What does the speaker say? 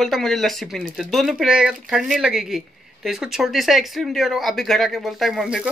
बोलता मुझे लस्सी पीनी थी, दोनों पिलाएगा तो ठंड नहीं लगेगी। तो इसको छोटी सा आइसक्रीम दिया और अभी घर आके बोलता है मम्मी को।